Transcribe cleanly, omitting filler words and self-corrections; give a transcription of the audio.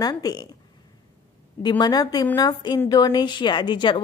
Nanti, di mana Timnas Indonesia dijadwalkan.